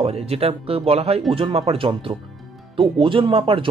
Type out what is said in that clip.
পাওয়া যায়, যেটাকে বলা হয় ওজন মাপার যন্ত্র। তো ওজন মাপার